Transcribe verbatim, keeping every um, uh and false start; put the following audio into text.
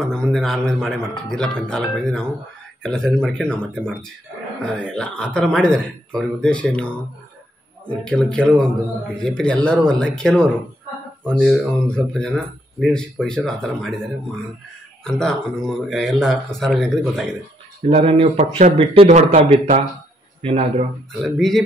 ನಮ್ಮ ಮುಂದೆ ಆರ್ಗನೈಸ್ ಮಾಡೇ ಮಾಡ್ತೀವಿ. ಜಿಲ್ಲಾ ಪಂಚಾಯತ್, ತಾಲೂಕು ಪಂಚಾಯತ್ ನಾವು ಎಲ್ಲ ಸರಿ ಮಾಡ್ಕೊಂಡು ನಾವು ಮತ್ತೆ ಮಾಡ್ತೀವಿ. ಎಲ್ಲ ಆ ಥರ ಮಾಡಿದ್ದಾರೆ. ಅವ್ರ ಉದ್ದೇಶ ಏನು, ಕೆಲವು ಕೆಲವೊಂದು ಬಿ ಜೆ ಪಿಲಿ ಎಲ್ಲರೂ ಅಲ್ಲ, ಕೆಲವರು ಒಂದು ಒಂದು ಸ್ವಲ್ಪ ಜನ ಲೀಡರ್ಶಿಪ್ ಪೊಸಿಷನ್ ಆ ಥರ ಮಾಡಿದ್ದಾರೆ ಮಾ ಅಂತ ನಮ್ಮ ಎಲ್ಲ ಸಾರ್ವಜನಿಕರಿಗೆ ಗೊತ್ತಾಗಿದೆ. ಇಲ್ಲಾಂದ್ರೆ ನೀವು ಪಕ್ಷ ಬಿಟ್ಟಿದ್ದು ಹೊಡ್ತಾ ಬಿತ್ತಾ ಏನಾದರೂ? ಅಲ್ಲ, ಬಿ ಜೆ.